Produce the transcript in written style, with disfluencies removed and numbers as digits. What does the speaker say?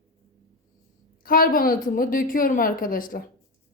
Karbonatımı döküyorum arkadaşlar.